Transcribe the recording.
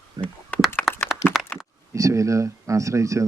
ഈശോയിൽ ആശ്രയിച്ച്.